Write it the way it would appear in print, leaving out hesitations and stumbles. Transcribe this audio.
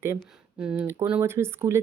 কোনো বছর স্কুলে।